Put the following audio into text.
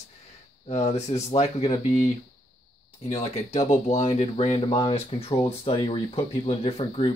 This is likely going to be, like a double-blinded, randomized, controlled study where you put people in different groups.